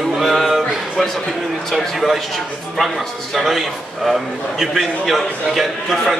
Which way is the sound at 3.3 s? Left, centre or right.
Centre.